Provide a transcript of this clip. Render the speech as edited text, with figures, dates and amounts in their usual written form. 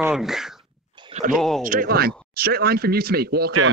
Drunk. Okay, No. Straight line. Straight line from you to me. Walk along.